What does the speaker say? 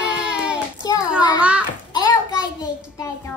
今日は絵を描いていきたいと。